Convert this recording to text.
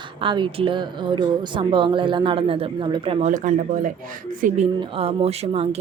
ആ വീട്ടിൽ ഒരു സംഭവങ്ങളെല്ലാം നടന്നത്. നമ്മൾ പ്രമോയിൽ കണ്ട പോലെ സിബിൻ മോശമാക്കി.